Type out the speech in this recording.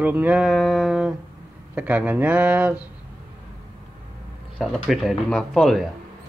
Tegangannya tidak lebih dari 5 volt ya.